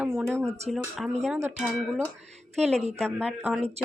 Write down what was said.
মনে হচ্ছিল। আমি জানো তো ঠ্যাংগুলো ফেলে দিতাম, বাট অনিচ্ছু।